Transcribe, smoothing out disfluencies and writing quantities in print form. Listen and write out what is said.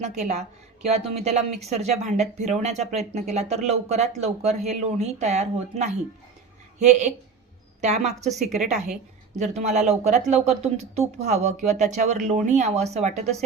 केला किंवा तुम्ही त्याला मिक्सरच्या भांड्यात फिरवण्याचा प्रयत्न केला तर लवकरात लवकर हे लोणी तयार होत नाही. हे एक त्यामागचं सिक्रेट आहे. जर तुम्हाला लवकरात लवकर तुमचं तूप व्हावं किंवा त्याच्यावर लोणी यावं असं वाटत असेल.